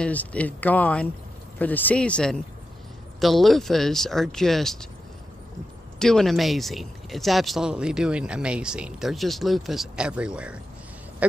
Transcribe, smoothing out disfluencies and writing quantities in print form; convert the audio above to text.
Is gone for the season. The loofahs are just doing amazing. It's absolutely doing amazing. There's just loofahs everywhere.